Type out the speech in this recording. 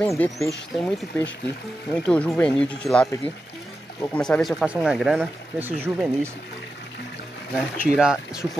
Vender peixe, tem muito peixe aqui, muito juvenil de tilápia aqui. Vou começar a ver se eu faço uma grana nesses juvenis, né? Tirar.